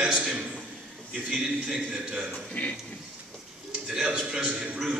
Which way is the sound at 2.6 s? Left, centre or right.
Left.